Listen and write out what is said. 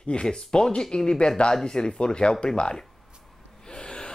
E responde em liberdade se ele for réu primário.